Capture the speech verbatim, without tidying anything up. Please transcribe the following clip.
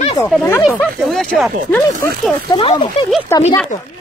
Pero no me saques. Te voy a llevar. No me saques, pero no estoy lista, mirá.